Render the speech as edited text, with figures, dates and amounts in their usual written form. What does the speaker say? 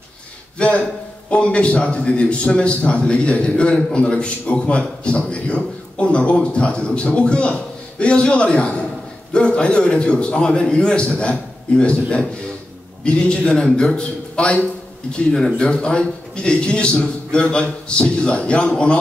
Ve 15 tatil dediğim sömestr tatile giderken öğretmen onlara küçük bir okuma kitabı veriyor. Onlar o tatilde o kitabı okuyorlar ve yazıyorlar yani. 4 ayda öğretiyoruz. Ama ben üniversitede birinci dönem 4 ay, ikinci dönem 4 ay, bir de ikinci sınıf 4 ay, 8 ay. Yani 16.